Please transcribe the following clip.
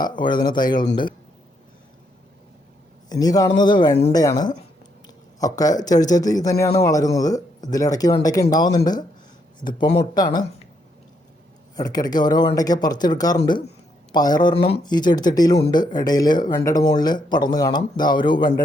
വഴുതന തൈകളുണ്ട്. ഇനി കാണുന്നത് വെണ്ടയാണ്. ഒക്കെ ചെടിച്ചട്ടി തന്നെയാണ് വളരുന്നത്. ഇതിലിടയ്ക്ക് വെണ്ടയ്ക്ക ഉണ്ടാവുന്നുണ്ട്. ഇതിപ്പോൾ മുട്ടാണ്. ഇടയ്ക്കിടയ്ക്ക് ഓരോ വെണ്ടയ്ക്ക പറിച്ചെടുക്കാറുണ്ട്. പയറൊരെണ്ണം ഈ ചെടിച്ചട്ടിയിലും ഉണ്ട്. ഇടയിൽ വെണ്ടയുടെ മുകളിൽ പടർന്ന് കാണാം. ഇതാ ഒരു വെണ്ട.